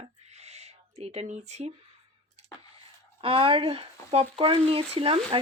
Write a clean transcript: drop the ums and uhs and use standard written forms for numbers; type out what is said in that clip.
এটা নিয়েছি। আর পপকর্ন নিয়েছিলাম। আর